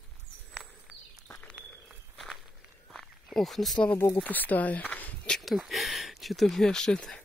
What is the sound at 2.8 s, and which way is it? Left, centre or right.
Cricket, centre.